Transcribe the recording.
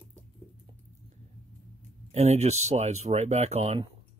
And it just slides right back on.